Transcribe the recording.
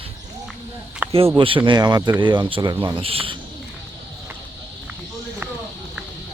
কেউ বসে নেই আমাদের এই অঞ্চলের মানুষ।